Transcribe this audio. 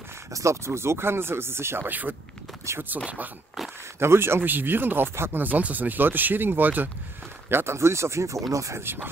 Das glaubt sowieso keiner, deshalb ist es sicher, aber ich würd es doch nicht machen. Da würde ich irgendwelche Viren draufpacken oder sonst was. Wenn ich Leute schädigen wollte, ja, dann würde ich es auf jeden Fall unauffällig machen.